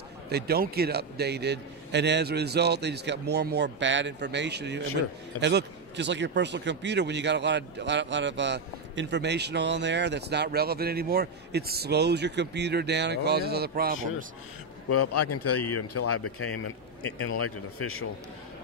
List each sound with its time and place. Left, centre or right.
0.3 s a man's voice: right
14.9 s speech: left